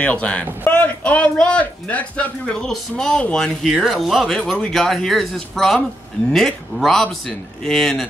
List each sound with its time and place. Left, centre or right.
0.0 s a man's voice: centre